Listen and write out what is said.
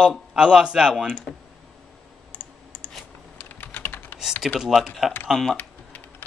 I lost that one. Stupid luck.